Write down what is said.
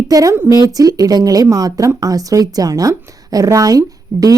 ഇത്തരം മേച്ചിൽ ഇടങ്ങളെ മാത്രം ആശ്രയിച്ചാണ് റൈൻ.